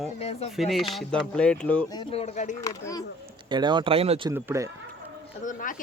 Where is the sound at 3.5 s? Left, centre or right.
Centre.